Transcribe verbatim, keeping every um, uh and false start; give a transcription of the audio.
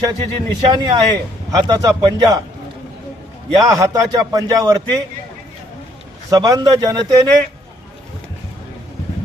पक्षाची जी निशाणी आहे, हाताचा पंजा, या हाताच्या पंजावरती सबंध जनतेने.